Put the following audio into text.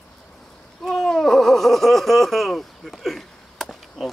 Oh!